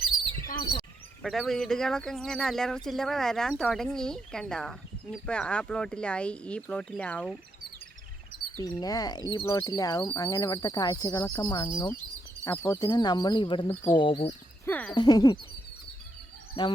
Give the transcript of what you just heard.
ഇവിടെ വീടുകളൊക്കെ ഇങ്ങനെ അല്ലറ ചില്ലറ വരാൻ തുടങ്ങി കണ്ടോ. ഇനിയിപ്പോൾ ആ പ്ലോട്ടിലായി, ഈ പ്ലോട്ടിലാവും, പിന്നെ ഈ പ്ലോട്ടിലാവും. അങ്ങനെ ഇവിടുത്തെ കാഴ്ചകളൊക്കെ മങ്ങും. അപ്പോത്തിനും നമ്മൾ ഇവിടുന്ന് പോവും.